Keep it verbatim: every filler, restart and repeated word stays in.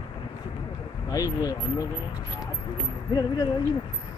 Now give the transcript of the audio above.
Ahí, weón, loco. Míralo, míralo, ahí viene.